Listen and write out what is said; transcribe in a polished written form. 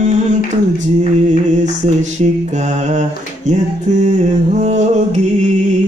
तुझसे शिकायत होगी।